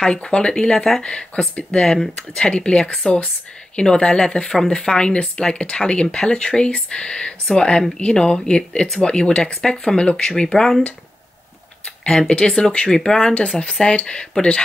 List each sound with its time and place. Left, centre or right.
0.0 s speech: centre
1.0 s speech: left
12.1 s speech: centre